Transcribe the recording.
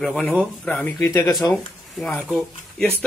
भ्रमण हो र हामी कृतज्ञ छौँ उहाँहरूको यस्तो।